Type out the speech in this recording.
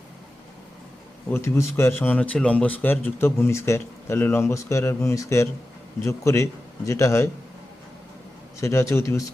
অতিভুজ স্কোয়ার সমান হচ্ছে লম্ব স্কোয়ার যুক্ত ভূমি স্কোয়ার। তাহলে লম্ব স্কোয়ার আর ভূমি স্কোয়ার যোগ করে যেটা হয় সেটা হচ্ছে অতিভুজ।